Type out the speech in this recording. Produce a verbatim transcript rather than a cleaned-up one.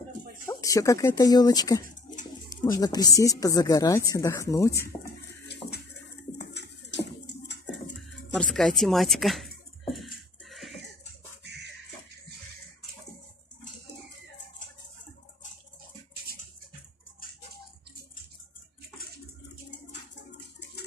Вот еще какая-то елочка. Можно присесть, позагорать, отдохнуть. Морская тематика.